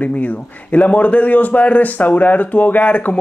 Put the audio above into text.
El amor de Dios va a restaurar tu hogar como